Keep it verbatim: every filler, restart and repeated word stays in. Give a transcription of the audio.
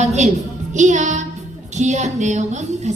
인 이하 기한 내용은.